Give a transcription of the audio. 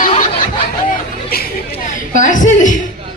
Parcel.